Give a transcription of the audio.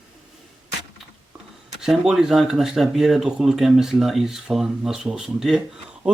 Sembol izi arkadaşlar, bir yere dokunurken mesela iz falan nasıl olsun diye. O